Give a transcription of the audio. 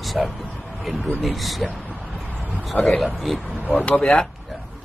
Sakit Indonesia. Sekali lagi mohon Cukup ya. Ya.